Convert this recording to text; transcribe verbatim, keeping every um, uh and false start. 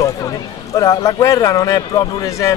Ora, la guerra non è proprio un esempio.